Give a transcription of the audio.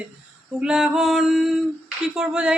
ওগুলা এখন কি করবো যাই।